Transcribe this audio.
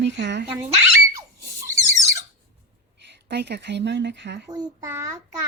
ไหมคะ จำได้ ไปกับใครมั่งนะคะ คุณป้ากับ